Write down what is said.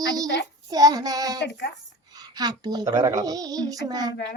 അടുത്തെടുക്കാം. Happy വേറെ colour. വേറെ.